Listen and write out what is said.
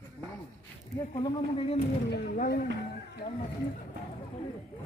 ये कोलंगा में ये लाल लाल।